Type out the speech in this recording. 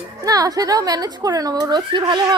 না, সেটাও ম্যানেজ করে নেবো। রোজ কি ভালো হয়?